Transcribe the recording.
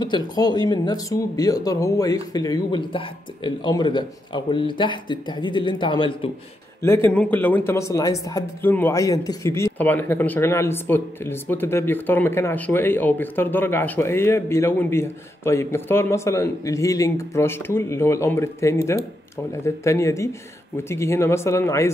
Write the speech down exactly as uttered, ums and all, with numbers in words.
تلقائي من نفسه بيقدر هو يخفي العيوب اللي تحت الأمر ده أو اللي تحت التحديد اللي انت عملته. لكن ممكن لو انت مثلا عايز تحدد لون معين تخفي بيه، طبعا إحنا كنا شغالين على ال spot، ال spot ده بيختار مكان عشوائي أو بيختار درجة عشوائية بيلون بيها. طيب نختار مثلا ال healing brush tool اللي هو الأمر الثاني ده أو الأداة الثانية دي، وتيجي هنا مثلا عايز.